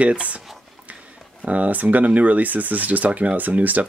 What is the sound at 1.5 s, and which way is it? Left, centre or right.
Speech, right.